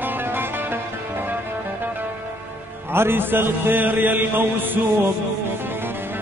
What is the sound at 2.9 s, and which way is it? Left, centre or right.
Chant, right.